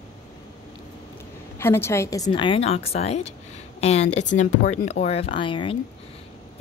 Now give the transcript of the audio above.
Hematite is an iron oxide, and it's an important ore of iron.